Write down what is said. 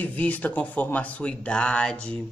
Vista conforme a sua idade.